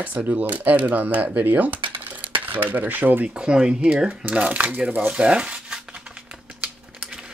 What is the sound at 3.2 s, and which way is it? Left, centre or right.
Speech, right.